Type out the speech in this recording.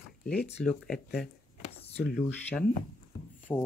Let's look at the solution for